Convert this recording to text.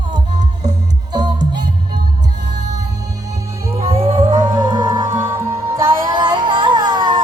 ได้จงเอ็นดูใจ ใจอะไรนะ